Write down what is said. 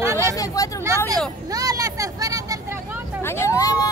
A ver si encuentro un novio. No, las esferas del dragón. Año nuevo.